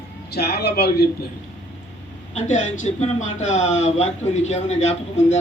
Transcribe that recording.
చాలా బాగా చెప్పారు. అంటే ఆయన చెప్పిన మాట వాక్యం నీకేమైనా జ్ఞాపకం ఉందా?